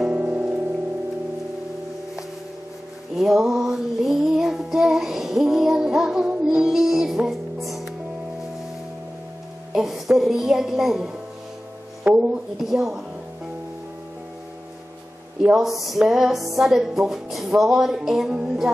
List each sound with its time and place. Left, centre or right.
0.1 s music: centre
3.2 s music: centre
9.7 s a woman's voice: centre
12.0 s music: right
12.5 s music: centre
15.5 s music: centre